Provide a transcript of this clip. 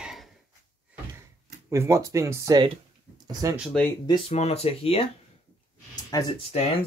With what's been said, essentially this monitor here, as it stands,